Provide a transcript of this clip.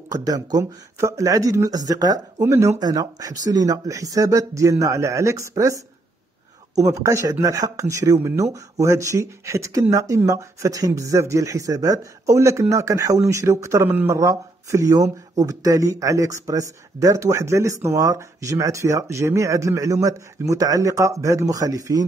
قدامكم. فالعديد من الأصدقاء ومنهم أنا حبسوا لينا الحسابات ديالنا على علي اكسبريس وما بقاش عندنا الحق نشريو منه، وهذا الشيء حيت كنا اما فاتحين بزاف ديال الحسابات او لا كنا كنحاولوا نشريو أكثر من مرة في اليوم، وبالتالي علي اكسبريس دارت واحد la liste noire جمعت فيها جميع هاد المعلومات المتعلقة بهاد المخالفين.